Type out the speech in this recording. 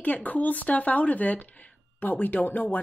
Get cool stuff out of it, but we don't know what